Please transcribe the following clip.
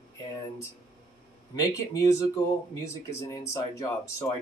And make it musical. Music is an inside job. So I